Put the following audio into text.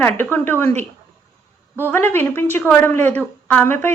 అడ్డుకుంటూ ఉంది. భువన వినిపించుకోవడం లేదు. ఆమెపై.